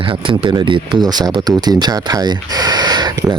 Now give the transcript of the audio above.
ครับซึ่งเป็นอดีตผู้รักษาประตูทีมชาติไทย และ